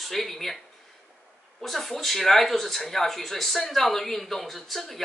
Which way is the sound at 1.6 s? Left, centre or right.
Centre.